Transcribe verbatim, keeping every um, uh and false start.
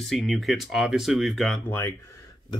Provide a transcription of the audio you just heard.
See new kits. Obviously, we've got like the